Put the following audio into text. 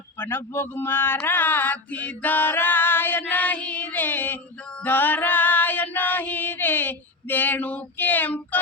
પણ ભોગ મારાથી ધરાય નહીં રે, ધરાય નહીં રે, દેણું કેમ?